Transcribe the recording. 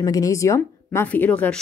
المغنيسيوم ما في له غير.